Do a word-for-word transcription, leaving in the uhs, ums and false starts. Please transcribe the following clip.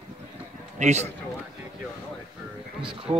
It's cool.